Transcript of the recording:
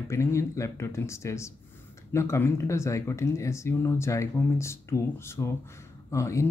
Happening in leptotene stage. Now coming to the zygotene, as you know, zygo means two. So in